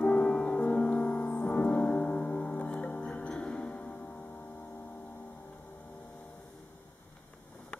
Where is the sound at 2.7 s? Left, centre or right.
Left.